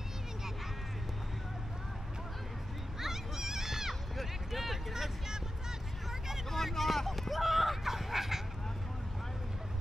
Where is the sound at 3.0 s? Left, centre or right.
Centre.